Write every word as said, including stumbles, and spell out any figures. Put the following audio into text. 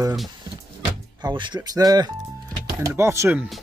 Um, power strips there. In the bottom.